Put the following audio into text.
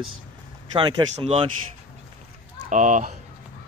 Trying to catch some lunch.